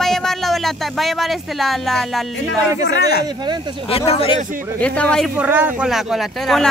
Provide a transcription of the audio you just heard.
Va a llevar la, va a llevar este, la. Para que se vea diferente, sí. Esta va a ir forrada con la tela. Con la